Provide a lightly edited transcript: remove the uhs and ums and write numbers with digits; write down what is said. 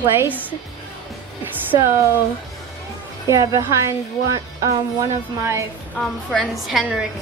Place. So yeah, behind one of my friends, Henrik.